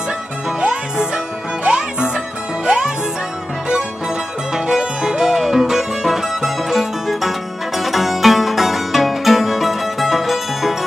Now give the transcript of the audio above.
Eso, eso, eso.